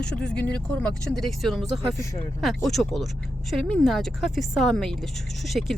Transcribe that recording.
Şu düzgünlüğünü korumak için direksiyonumuzu hafif Şöyle. Heh, o çok olur. Şöyle minnacık hafif sağ meyilli şu şekilde.